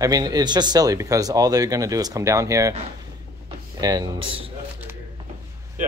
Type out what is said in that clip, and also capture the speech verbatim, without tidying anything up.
I mean, it's just silly because all they're gonna do is come down here and. Yeah.